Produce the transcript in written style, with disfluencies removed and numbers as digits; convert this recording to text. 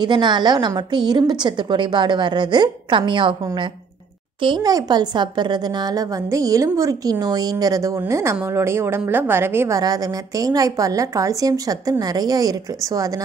இதனால் நமக்கு இரும்பு சத்து குறைபாடு வர்றது கம்மியாகுங்க. தேங்காய் பால் சாப்பிட்றதுனால வந்து எலும்புருக்கி நோய்ங்கிறது ஒன்று நம்மளுடைய உடம்புல வரவே வராதுங்க. தேங்காய் பாலில் கால்சியம் சத்து நிறையா இருக்குது. ஸோ அதனால்.